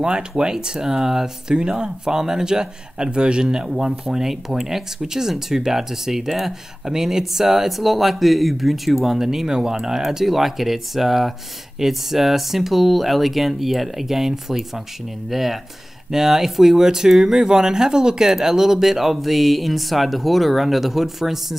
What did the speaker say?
Lightweight Thunar file manager at version 1.8.x, which isn't too bad to see there. I mean, it's a lot like the Ubuntu one, the Nemo one. I do like it. It's simple, elegant, yet again, fully functioning there. Now, if we were to move on and have a look at a little bit of the inside the hood or under the hood, for instance,